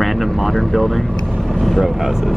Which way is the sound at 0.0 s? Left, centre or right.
Centre.